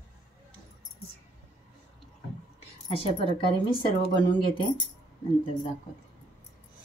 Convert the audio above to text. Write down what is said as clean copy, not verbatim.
अशा प्रकारे मी सर्व बनवून घेते, नंतर दाखवते.